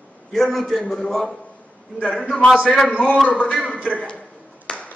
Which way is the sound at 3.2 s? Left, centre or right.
Left.